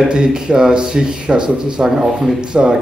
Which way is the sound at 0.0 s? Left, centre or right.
Centre.